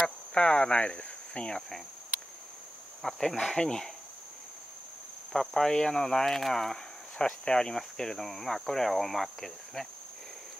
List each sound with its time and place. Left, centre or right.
0.0 s speech: centre
3.0 s speech: centre
5.3 s speech: centre